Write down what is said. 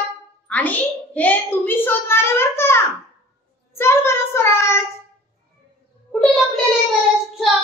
आणि हे तुम्ही शोधणार आहे बर का. चल बरं स्वराज, कुठे लपलेले बरं?